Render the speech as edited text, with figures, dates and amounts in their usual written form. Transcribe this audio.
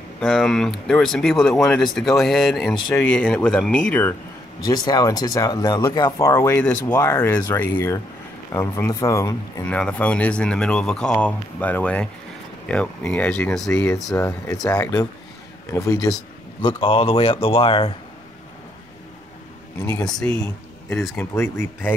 There were some people that wanted us to go ahead and show you with a meter just how intense. Now look how far away this wire is right here from the phone. And now the phone is in the middle of a call, by the way. Yep, as you can see, it's active. And if we just look all the way up the wire, and you can see it is completely pegged.